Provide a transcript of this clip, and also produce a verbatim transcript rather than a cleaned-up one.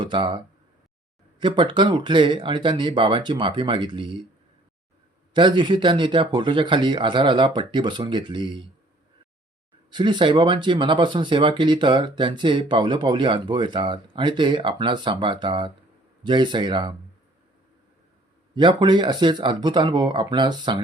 होता. ते पटकन उठले आणि त्यांनी बाबांची माफी मागितली. त्याच दिवशी त्यांनी त्या फोटोच्या खाली आधाराला पट्टी बसवून घेतली. श्री साईबाबांची मनापासून सेवा केली तर त्यांचे पावलं पावली अनुभव येतात आणि ते आपणास सांभाळतात. जय साईराम. यापुढे असेच अद्भुत अनुभव आपणास सांगण्यात.